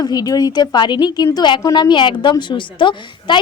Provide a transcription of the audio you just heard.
Video দিতে পারিনি, কিন্তু এখন আমি একদম সুস্থ, তাই।